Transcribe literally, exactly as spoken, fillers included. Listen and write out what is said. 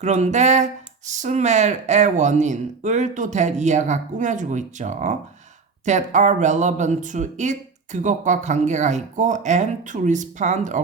그런데 smell의 원인을 또 that 이하가 꾸며주고 있죠. That are relevant to it, 그것과 관계가 있고 and to respond.